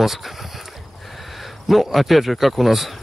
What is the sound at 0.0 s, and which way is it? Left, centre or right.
Speech, centre.